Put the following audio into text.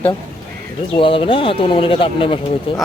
এটা বলা যাবে না, হয়তো অনুমানিক 8-9 মাস হয়তো।